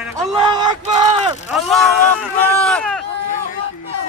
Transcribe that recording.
Allahu Akbar! Allahu Akbar!